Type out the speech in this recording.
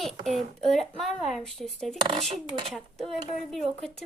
Öğretmen vermişti üstelik. Yeşil bir uçaktı ve böyle bir roketi.